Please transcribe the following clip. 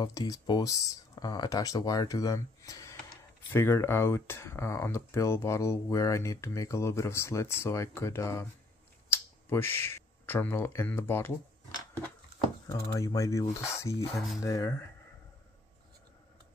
Of these posts, attached the wire to them, figured out on the pill bottle where I need to make a little bit of slits so I could push terminal in the bottle. You might be able to see in there.